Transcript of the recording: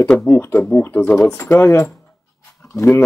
Это бухта заводская. Длина.